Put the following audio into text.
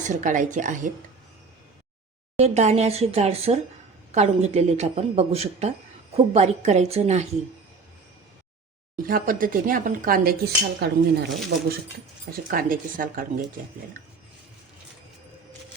काढायचे आहेत. हे दाणे असे जाडसर काढून घेतलेले आहेत आपण, बघू शकता. खूप बारीक करायचं नाही. ह्या पद्धतीने आपण कांद्याची साल काढून घेणार आहोत. बघू शकता, असे कांद्याची साल काढून घ्यायची आपल्याला.